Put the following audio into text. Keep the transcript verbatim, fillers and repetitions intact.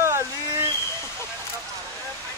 Ali.